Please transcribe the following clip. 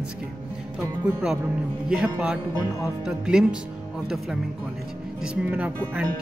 के, तो आपको कोई प्रॉब्लम नहीं होगी। यह है part 1 of the glimpse of the Fleming College, जिसमें मैंने आपको।